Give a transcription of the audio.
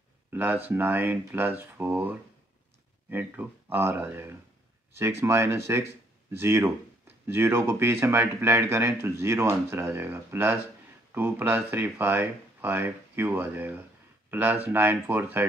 plus 9 plus 4 into R आ जाएगा। 6 minus 6 0, 0 को P से मल्टीप्लाइड करें तो 0 आंसर आ जाएगा, plus 2 plus 3 5, 5 Q आ जाएगा, प्लस 9 4 13।